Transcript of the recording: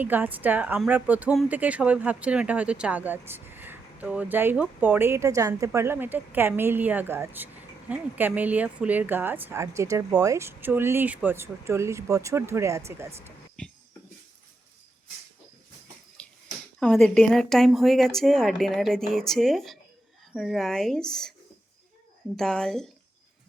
এই গাছটা আমরা প্রথম থেকে সবাই ভাবছিলাম এটা হয়তো চা গাছ, তো যাই হোক পরে এটা জানতে পারলাম এটা ক্যামেলিয়া গাছ। হ্যাঁ, ক্যামেলিয়া ফুলের গাছ, আর যেটার বয়স 40 বছর, 40 বছর ধরে আছে গাছটা। আমাদের ডিনার টাইম হয়ে গেছে, আর ডিনারে দিয়েছে রাইস, ডাল।